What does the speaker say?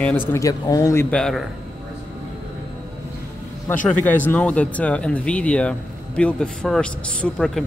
And it's going to get only better. Not sure if you guys know that NVIDIA built the first supercomputer.